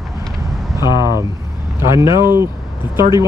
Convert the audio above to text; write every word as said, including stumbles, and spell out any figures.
Um, I know the thirty-one.